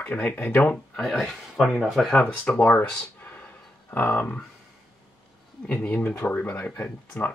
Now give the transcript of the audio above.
And I funny enough, I have a Stellaris in the inventory, but it's not